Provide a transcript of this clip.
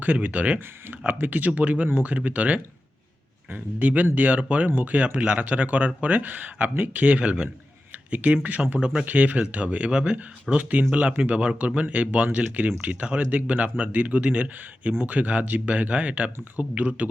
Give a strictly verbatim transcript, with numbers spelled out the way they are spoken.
মুখের ভিতরে আপনি কিছু পরিমাণ মুখের ভিতরে দিবেন, দেওয়ার পরে মুখে আপনি লাড়াচাড়া করার পরে আপনি খেয়ে ফেলবেন। এই ক্রিমটি সম্পূর্ণ আপনার খেয়ে ফেলতে হবে। এভাবে রোজ তিন বেলা আপনি ব্যবহার করবেন এই বনজেল ক্রিমটি, তাহলে দেখবেন আপনার দীর্ঘদিনের এই মুখে ঘা, জিহ্বায় ঘা, এটা আপনি খুব দ্রুত।